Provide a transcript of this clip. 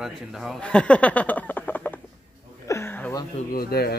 Rats in the house. I want to go there.